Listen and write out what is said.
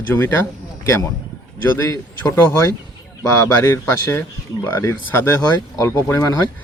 জমিটা কেমন। যদি ছোট হয় বা বাড়ির পাশে বাড়ির ছাদে হয়, অল্প পরিমাণ হয়,